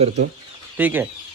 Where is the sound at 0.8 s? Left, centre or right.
Centre.